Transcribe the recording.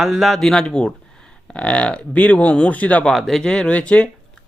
মালদা, দিনাজপুর, বীরভূম, মুর্শিদাবাদ, এই যে রয়েছে।